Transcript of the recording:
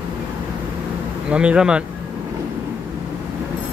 Mami Zaman.